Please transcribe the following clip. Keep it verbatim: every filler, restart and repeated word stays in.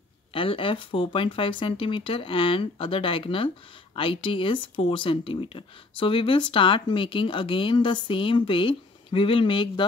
L F four point five centimeter and other diagonal I T is four centimeter. So we will start making again the same way. We will make the